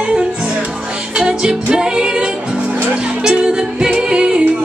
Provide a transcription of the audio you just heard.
But you played it to the beat.